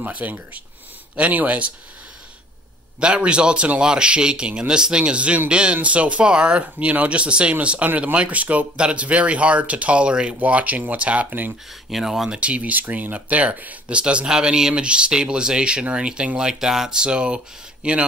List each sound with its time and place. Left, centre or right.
0.0 s speech: right
3.0 s speech: right
11.9 s speech: centre
12.3 s speech: right